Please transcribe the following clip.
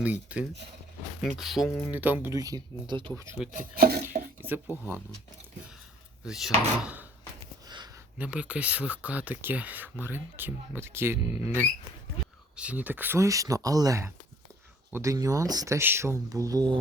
Нити. Якщо вони там будуть їх затовчувати. І це погано. Звичайно. Небо якесь легка таке хмаринки, бо такі не. Сьогодні так сонячно, але один нюанс те, що було.